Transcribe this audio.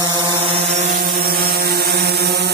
(no speech)